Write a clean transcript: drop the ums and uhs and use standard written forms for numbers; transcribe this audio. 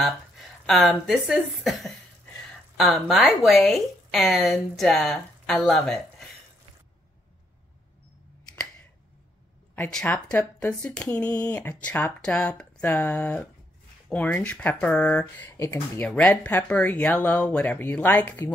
This is my way, and I love it. I chopped up the zucchini. I chopped up the orange pepper. It can be a red pepper, yellow, whatever you like. If you